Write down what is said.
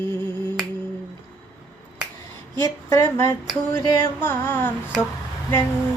എത്ര മധുരമാം സ്വപ്നങ്ങൾ.